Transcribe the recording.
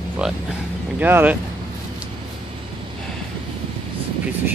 But we got it. It's a piece of